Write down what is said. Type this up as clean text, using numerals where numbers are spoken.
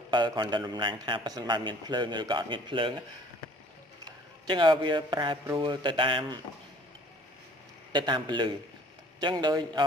7គ្រាន់តែតំណាងថាប៉ះសិនបើមានភ្លើងឬក៏អត់មានភ្លើងអញ្ចឹងវាប្រែប្រួលទៅតាមពន្លឺអញ្ចឹងដូច។